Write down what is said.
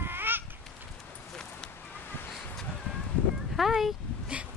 Hi.